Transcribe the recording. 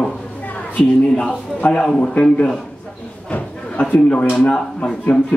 Ci ni na, ai a u ten bel a cin lo in ah bang ciam ci